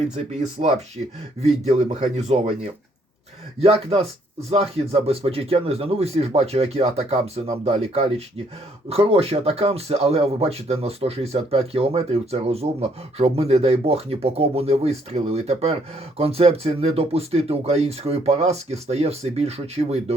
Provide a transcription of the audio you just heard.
Принципі, і слабші відділи механізовані. Як нас Захід забезпечить, я не знаю. Ну, ви всі ж бачили, які атакамси нам далі калічні. Хороші атакамси, але ви бачите, на 165 кілометрів це розумно, щоб ми, не дай Бог, ні по кому не вистрілили. Тепер концепція не допустити української поразки стає все більш очевидною.